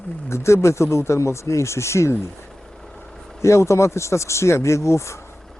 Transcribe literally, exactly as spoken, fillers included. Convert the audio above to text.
Gdyby to był ten mocniejszy silnik i automatyczna skrzynia biegów,